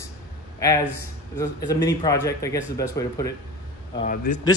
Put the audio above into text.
As a mini project, I guess is the best way to put it. This